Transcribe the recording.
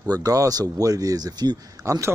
Regardless of what it is, I'm talking.